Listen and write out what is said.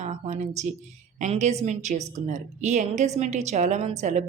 ఆహ్వానించి ఎంగేజ్మెంట్ చేసుకున్నారు. ఈ ఎంగేజ్మెంట్కి చాలామంది.